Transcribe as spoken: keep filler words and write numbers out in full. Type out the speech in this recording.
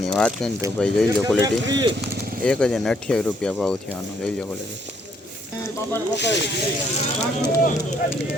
વાત કરીએ તો ભાઈ જોઈ લો ક્વોલિટી, એક હજાર ને અઠ્યાવીસ રૂપિયા ભાવ થયો આનો, જોઈ લો ક્વોલિટી.